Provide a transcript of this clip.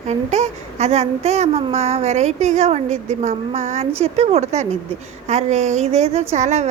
అంటే అది అంతే అమ్మమ్మ, వెరైటీగా వండిద్ది మా అమ్మ అని చెప్పి ఉడత అనిద్ది. అరే ఇదేదో చాలా.